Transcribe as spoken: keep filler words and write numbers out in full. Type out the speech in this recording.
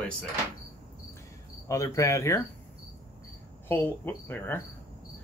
Place there. Other pad here. Hole, whoop, there we are.